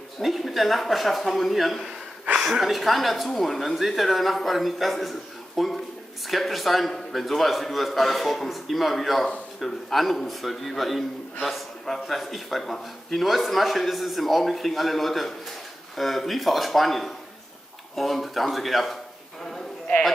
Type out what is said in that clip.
Nicht mit der Nachbarschaft harmonieren, dann kann ich keinen dazu holen, dann sieht der Nachbar nicht, das ist es. Und skeptisch sein, wenn sowas, wie du das gerade vorkommst, immer wieder Anrufe, die über ihn, was weiß ich, was machen. Die neueste Masche ist es, im Augenblick kriegen alle Leute Briefe aus Spanien. Und da haben sie geerbt.